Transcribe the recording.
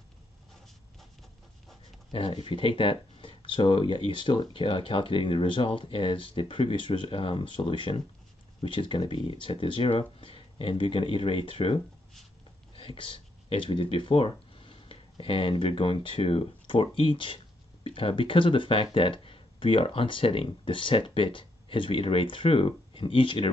If you take that, so yeah, you're still calculating the result as the previous solution, which is going to be set to 0, and we're going to iterate through x as we did before, and we're going to, for each, because of the fact that we are unsetting the set bit as we iterate through in each iteration.